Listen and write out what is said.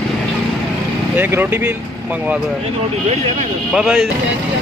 एक रोटी भी मंगवा दो यार। एक रोटी भेज लेना। बाबा।